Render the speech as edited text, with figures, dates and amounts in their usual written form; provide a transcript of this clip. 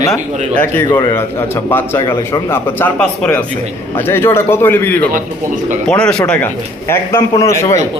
না? একই ঘরের বাচ্চা। একই ঘরের। আচ্ছা, বাচ্চা কালেকশন আপনার 4-5 পরে আছে। জি ভাই। আচ্ছা, এই জোড়াটা কত হলে বিক্রি করবেন? মাত্র 1500 টাকা। 1500 টাকা। জি ভাই। একদম 1500 ভাই। একদম।